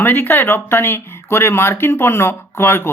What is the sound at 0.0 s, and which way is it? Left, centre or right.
Speech, left.